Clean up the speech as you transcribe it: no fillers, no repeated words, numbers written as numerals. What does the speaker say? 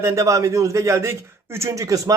Devam ediyoruz ve geldik 3. kısma.